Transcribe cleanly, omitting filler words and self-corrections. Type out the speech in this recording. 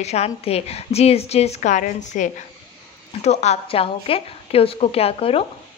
परेशान थे जिस जिस कारण से, तो आप चाहोगे कि उसको क्या करो।